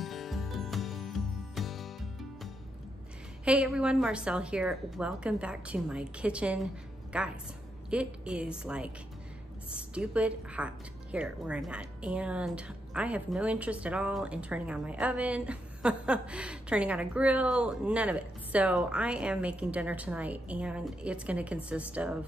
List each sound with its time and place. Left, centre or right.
0.0 s music: centre
3.4 s a woman's voice: centre